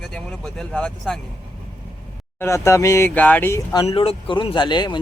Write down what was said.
त्यामुळे बदल झाला तर सांगेन. तर आता मी गाडी अनलोड करून झाले. म्हणजे.